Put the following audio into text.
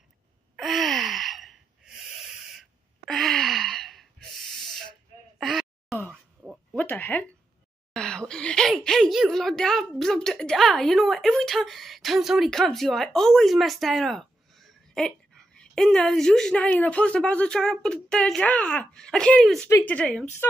Oh, what the heck? Hey, you! You know what? Every time somebody comes here, I always mess that up. And in the usually not in the post about the trying to put the I can't even speak today. I'm sorry.